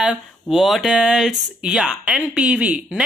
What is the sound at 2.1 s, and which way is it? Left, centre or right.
Speech, right.